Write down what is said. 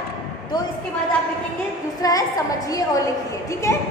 तो इसके बाद आप लिखेंगे दूसरा है समझिए और लिखिए, ठीक है।